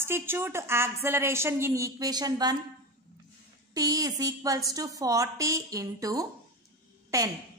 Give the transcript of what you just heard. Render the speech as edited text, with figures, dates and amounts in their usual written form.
Substitute acceleration in equation 1. T is equals to 40 into 10.